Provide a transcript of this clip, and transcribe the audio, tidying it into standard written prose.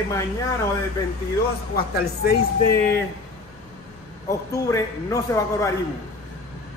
Mañana o del 22 o hasta el 6 de octubre no se va a cobrar IVU.